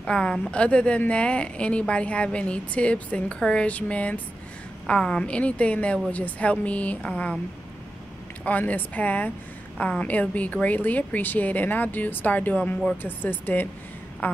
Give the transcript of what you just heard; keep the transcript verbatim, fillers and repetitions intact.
Um, other than that, anybody have any tips, encouragements, um, anything that will just help me um, on this path, um, it'll be greatly appreciated. And I'll do start doing more consistent